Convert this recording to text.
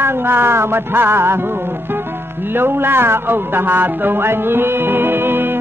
ငါမထားဟု လုံလာဥဒ္ဒါသုံးအညီ။